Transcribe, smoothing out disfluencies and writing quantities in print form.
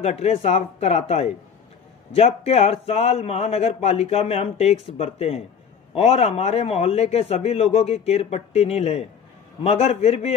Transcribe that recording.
गटरें साफ कराता है, जबकि हर साल महानगर पालिका में हम टैक्स भरते हैं और हमारे मोहल्ले के सभी लोगों की केरपट्टी नील है, मगर फिर भी।